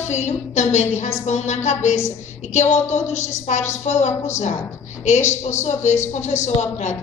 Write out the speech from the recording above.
Filho, também de raspão na cabeça, e que o autor dos disparos foi o acusado. Este, por sua vez, confessou a prática.